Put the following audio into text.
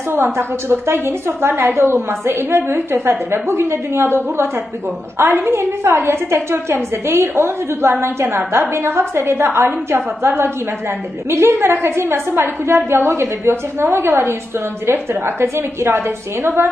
Olan taxılçılıqda yeni sortların əldə olunması elmə böyük töhfədir və bu gün də dünyada uğurla tətbiq olunur. Alimin elmi fəaliyyəti təkcə ölkəmizdə deyil, onun hüdudlarından kənarda beynəlxalq səviyyədə ali mükafatlarla qiymətləndirilir. Milli Elmlər Akademiyası Molekulyar Biologiya və Biotexnologiyalar İnstitutunun direktoru akademik İradə Hüseynova.